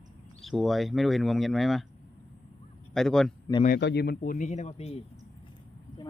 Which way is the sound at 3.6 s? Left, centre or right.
Left.